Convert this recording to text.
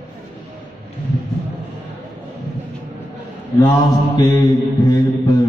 राख के ढेर पर।